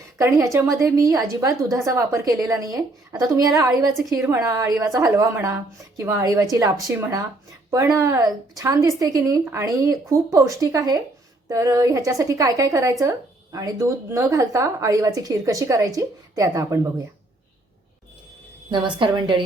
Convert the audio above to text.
कारण ह्याच्यामध्ये मी अजिबात दुधाचा वापर केलेला नाही आहे. आता तुम्ही याला आळीवाची खीर म्हणा, आळीवाचा हलवा म्हणा किंवा आळीवाची लापशी म्हणा, पण छान दिसते की नाही आणि खूप पौष्टिक आहे. तर ह्याच्यासाठी काय काय करायचं आणि दूध न घालता आळीवाची खीर कशी करायची ते आता आपण बघूया. नमस्कार मंडळी.